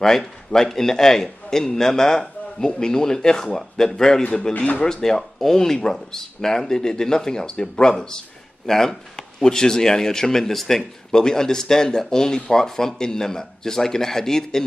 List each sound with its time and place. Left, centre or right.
0.0 s speech: centre
10.8 s speech: centre